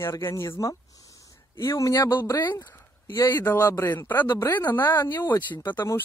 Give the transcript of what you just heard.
Организма. И у меня был брейн, я ей дала брейн. Правда, брейн она не очень, потому